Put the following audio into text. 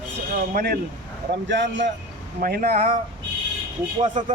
म्हणेल, रमजान महिना हा उपवासाचा.